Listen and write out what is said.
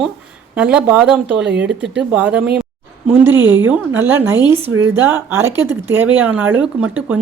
நல்லா பாதாம் தோலை எடுத்துட்டு பாதாமையும் முந்திரியையும் நல்லா நைஸ் விழுதாக அரைக்கிறதுக்கு தேவையான அளவுக்கு மட்டும்.